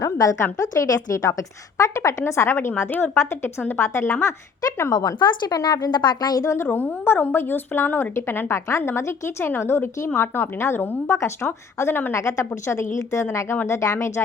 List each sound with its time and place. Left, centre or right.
0.0 s a woman's voice: left
0.5 s a woman's voice: left
2.2 s a woman's voice: left
4.9 s a woman's voice: left
6.3 s a woman's voice: left
6.6 s a woman's voice: left
10.8 s a woman's voice: left
11.3 s a woman's voice: left
12.1 s a woman's voice: left